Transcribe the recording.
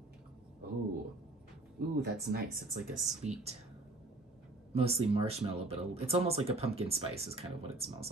Oh, ooh, that's nice. It's like a sweet, mostly marshmallow, but it's almost like a pumpkin spice is kind of what it smells